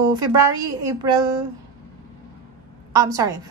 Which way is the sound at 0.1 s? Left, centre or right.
Centre.